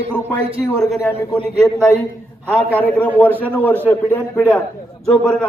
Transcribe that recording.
एक रुपयाची वर्गणी आम्ही कोणी घेत नाही. हा कार्यक्रम वर्षानुवर्ष, पिढ्यानपिढ्या जोपर्यंत.